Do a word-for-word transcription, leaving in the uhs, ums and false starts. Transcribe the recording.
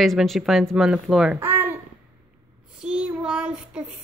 When she finds them on the floor? Um, she wants to.